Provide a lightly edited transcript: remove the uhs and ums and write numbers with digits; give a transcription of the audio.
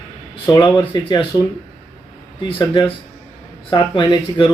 16 वर्षाची असून ती सध्या 7 महिन्याची गरोदर.